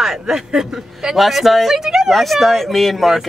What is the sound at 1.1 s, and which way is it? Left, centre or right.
Speech, centre.